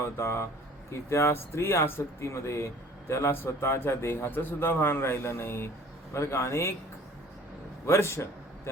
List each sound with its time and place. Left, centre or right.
0.0 s speech: left
7.9 s a man's voice: left